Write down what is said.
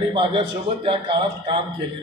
माझ्यासोबत त्या काळात काम केले.